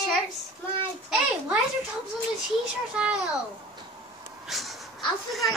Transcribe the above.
Shirts. Hey, why is there tops on the t-shirt aisle? I'll figure out.